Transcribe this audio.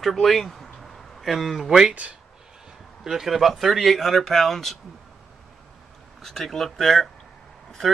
Comfortably, and weight, you're looking at about 3,800 pounds. Let's take a look there.